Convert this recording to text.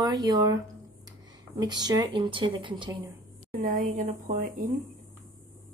Pour your mixture into the container. Now you're going to pour it in.